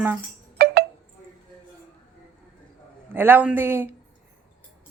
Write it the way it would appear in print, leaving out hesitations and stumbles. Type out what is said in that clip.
ఎలా ఉంది?